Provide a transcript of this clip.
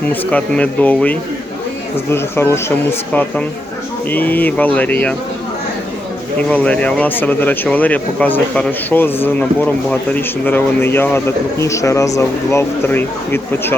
Мускат медовий з дуже хорошим мускатом. І Валерія. І Валерія. Вона себе, до речі, Валерія показує хорошо з набором багаторічної деревини. Ягода крупніша раза в 2-3 від початку.